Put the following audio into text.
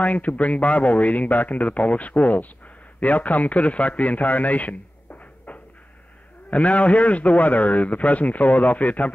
To bring Bible reading back into the public schools. The outcome could affect the entire nation. And now here's the weather. The present Philadelphia temperature.